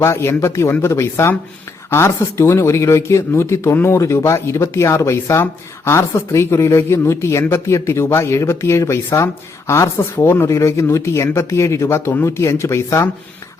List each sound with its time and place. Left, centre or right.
0.0 s speech: left